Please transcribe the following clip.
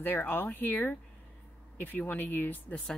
They're all here if you want to use the